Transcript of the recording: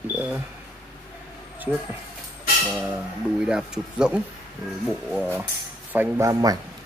Đĩa trước này, và đùi đạp trục rỗng, rồi bộ phanh ba mảnh.